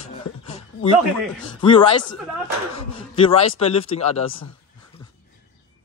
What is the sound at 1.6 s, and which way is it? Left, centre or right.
Speech, centre.